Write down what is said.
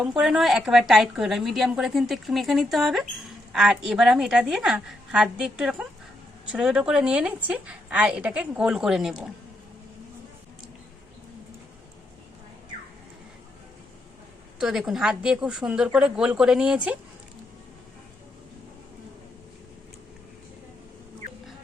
করে নয়, একেবারে টাইট করে নয়, মিডিয়াম করে কিন্তু একটু মেখে নিতে হবে। আর এবার আমি এটা দিয়ে না হাত দিয়ে একটু এরকম ছোটো ছোটো করে নিয়ে নিচ্ছি, আর এটাকে গোল করে নেব। তো দেখুন হাত দিয়ে খুব সুন্দর করে গোল করে নিয়েছি।